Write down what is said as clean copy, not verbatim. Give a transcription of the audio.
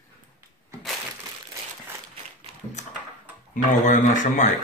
Новая наша майка.